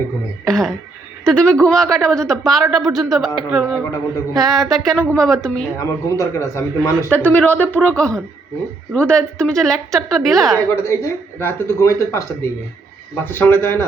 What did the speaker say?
ঘুমাই। হ্যাঁ, তো তুমি ঘুমাও কয়টা পর্যন্ত? 12টা পর্যন্ত? একটা 11টা পর্যন্ত ঘুমাই। হ্যাঁ, তা কেন ঘুমাবা তুমি? হ্যাঁ, আমার ঘুম দরকার আছে, আমি তো মানুষ। তা তুমি রোদে পুরো কখন? হুম? রোদে তুমি যে লেকচারটা দিলা। 11টা, এই যে রাতে তো ঘুমাই তো 5টার দিকে, বাচ্চা সামলাতে হয় না।